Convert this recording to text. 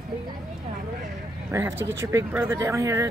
I'm gonna have to get your big brother down here.